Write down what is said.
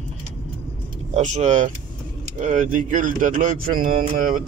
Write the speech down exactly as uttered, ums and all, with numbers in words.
Als uh, uh, die jullie dat leuk vinden, dan uh,